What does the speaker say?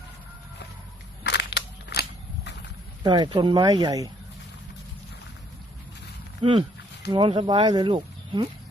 ใต้ต้นไม้ใหญ่ นอนสบายเลยลูก